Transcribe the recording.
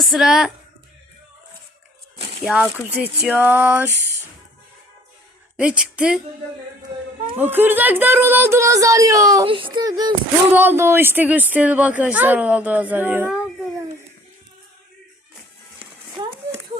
Sıra Yakup seçiyor. Ne çıktı? Bakıyoruz arkadaşlar, Ronaldo Nazario. İşte göster. Ronaldo işte gösterelim arkadaşlar, Ronaldo Nazario. Ronaldo. Sen de.